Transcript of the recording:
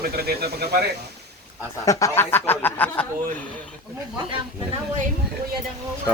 Nag-graduate na pagkapare. Asa? High school. School. Tanaway mo kuya dang.